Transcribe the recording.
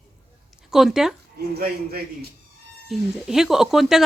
कोणत्या? इंजाई, इंजाई देवी. हे कोणत्या?